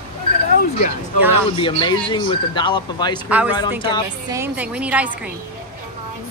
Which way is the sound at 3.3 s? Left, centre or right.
Centre.